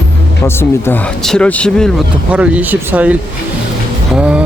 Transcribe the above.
맞습니다. 7월 12일부터 8월 24일.